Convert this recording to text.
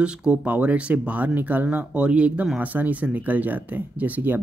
को पावरहेड से बाहर निकालना और ये एकदम आसानी से निकल जाते हैं, जैसे कि आप।